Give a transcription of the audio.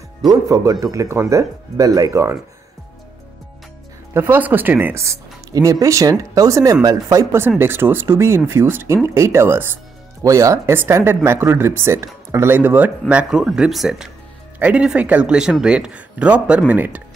Don't forget to click on the bell icon. The first question is, in a patient, 1000 ml 5% dextrose to be infused in 8 hours via a standard macro drip set. Underline the word macro drip set. Identify calculation rate drop per minute.